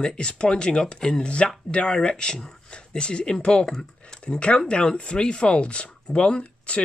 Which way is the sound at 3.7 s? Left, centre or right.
Centre.